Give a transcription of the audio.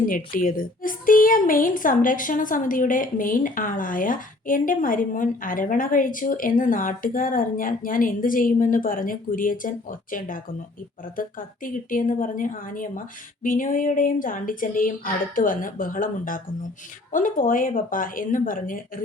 ഞെട്ടിയത്. ക്രിസ്തീയ മെയിൻ സംരക്ഷണ സമിതിയുടെ മെയിൻ ആളായ എന്റെ മരുമോൻ അരവണ കഴിച്ചു എന്ന് നാട്ടുകാർ അറിഞ്ഞാൽ ഞാൻ എന്തു ചെയ്യുമെന്ന് പറഞ്ഞ് കുരിയച്ചൻ ഒച്ചയുണ്ടാക്കുന്നു. ഇപ്പുറത്ത് കത്തി കിട്ടിയെന്ന് പറഞ്ഞ് ആനിയമ്മ ബിനോയിയുടെയും ചാണ്ടിച്ചന്റെയും അടുത്ത് വന്ന് ബഹളമുണ്ടാക്കുന്നു. ഒന്ന് പോയേ പപ്പ എന്നും പറഞ്ഞ്.